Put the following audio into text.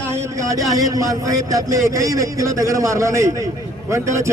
आहेत, गाड्या आहेत, माणसं आहेत, त्यातले एकाही व्यक्तीला दगड मारला नाही, पण त्याला.